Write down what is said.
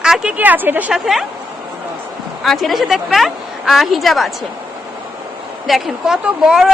আর কি কি আছে এটার সাথে? আচ্ছা, এটার সাথে একটা হিজাব আছে। দেখেন কত বড়।